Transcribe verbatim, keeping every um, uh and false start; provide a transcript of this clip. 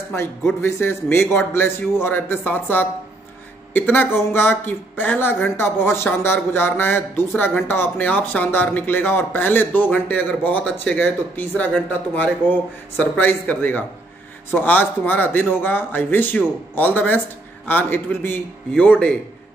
My good wishes, may God bless you. और eight the साथ साथ इतना कहूंगा कि पहला घंटा बहुत शानदार गुजारना है, दूसरा घंटा अपने आप शानदार निकलेगा, और पहले दो घंटे अगर बहुत अच्छे गए तो तीसरा घंटा तुम्हारे को सरप्राइज कर देगा। सो, आज तुम्हारा दिन होगा। I wish you all the best and it will be your day.